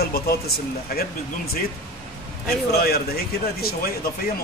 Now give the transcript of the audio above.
البطاطس، الحاجات بدون زيت. Air fryer ده هي كده، دي شوايه إضافية.